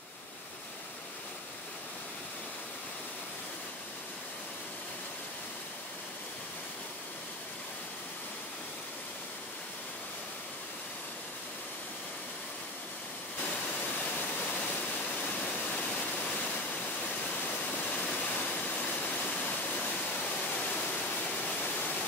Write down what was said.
(no speech)